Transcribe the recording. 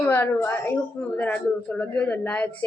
મારું I hope બધાને આજનો સારો લાગ્યો તો લાઈક.